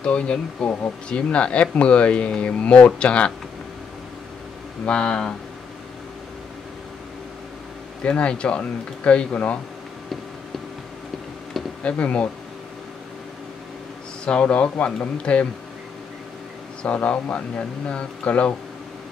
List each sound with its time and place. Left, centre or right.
0.0 s speech: left
4.8 s speech: centre
8.0 s speech: left
11.8 s speech: left
14.2 s speech: left
16.8 s speech: left